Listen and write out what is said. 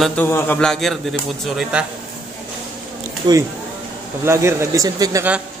Ito mga ka-vlogger, diri po Surita. Uy, ka-vlogger, nag-disinfect na ka?